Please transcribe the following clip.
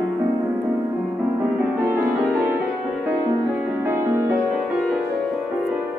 (no speech)